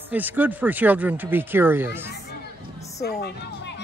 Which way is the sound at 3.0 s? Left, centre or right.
Left.